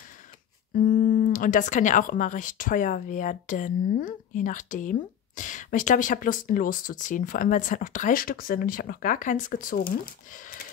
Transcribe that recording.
Und das kann ja auch immer recht teuer werden, je nachdem. Aber ich glaube, ich habe Lust, ein loszuziehen. Vor allem, weil es halt noch 3 Stück sind und ich habe noch gar keins gezogen.